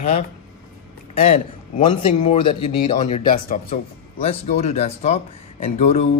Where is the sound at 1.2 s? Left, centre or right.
Centre.